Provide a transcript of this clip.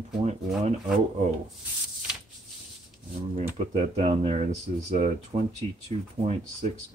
0.100. And we're going to put that down there. This is 22.6